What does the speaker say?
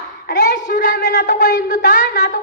अरे शिवराय में ना तो कोई हिंदू था, ना तो।